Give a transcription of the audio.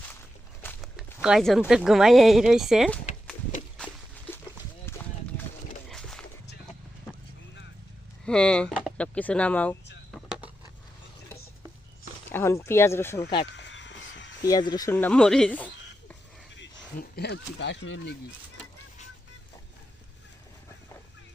কয়জন তো ঘুমাইয়াই রইছে। হ্যাঁ, সব কিছু নামাও। এখন পেঁয়াজ রসুন কাট, পেঁয়াজ রসুন না মরিচ।